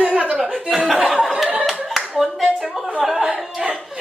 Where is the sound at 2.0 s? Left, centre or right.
Centre.